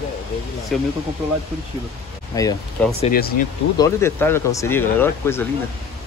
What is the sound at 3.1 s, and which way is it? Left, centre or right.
Speech, left.